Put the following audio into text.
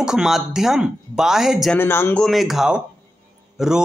माध्यम बाह्य जननांगों में घाव।